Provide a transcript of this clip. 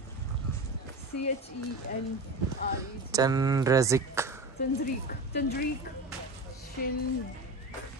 CHENRE. Chenrezig. Chenrezig. Chenrezig. Shin.